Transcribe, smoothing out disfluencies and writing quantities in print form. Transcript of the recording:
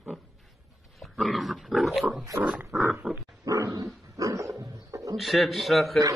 吃吃喝。